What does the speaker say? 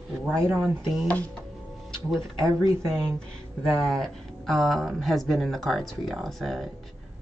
Right on theme with everything that has been in the cards for y'all, Sag.